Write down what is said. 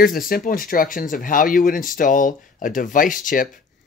Here's the simple instructions of how you would install a device chip.